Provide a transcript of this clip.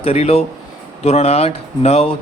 કરી લો. ધોરણ 8, 9.